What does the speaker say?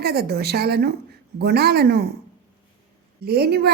దోషాలను గుణాలను లేని.